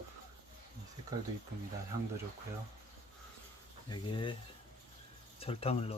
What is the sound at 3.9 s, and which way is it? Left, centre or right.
Speech, centre.